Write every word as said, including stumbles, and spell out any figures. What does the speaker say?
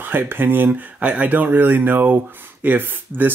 My opinion, I, I don't really know if this